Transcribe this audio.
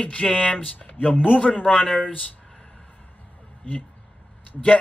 Jams, you're moving runners, you get.